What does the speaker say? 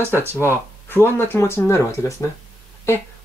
私たちは不安な気持ちになるわけですね。え、